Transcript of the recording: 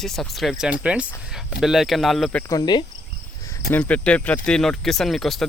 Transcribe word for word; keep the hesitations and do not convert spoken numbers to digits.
Subscribe చేయండి friends. Bell icon ఆల్లో పెట్టుకోండి. మేము పెట్టే ప్రతి నోటిఫికేషన్ మీకు వస్తుంది.